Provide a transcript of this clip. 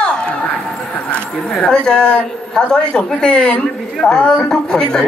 Thov txog ib tsoom kwv tij. Kết thúc phần lễ.